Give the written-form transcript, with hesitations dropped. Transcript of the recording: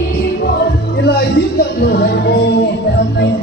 I lai dim dam lou hai mo, ka nam mite.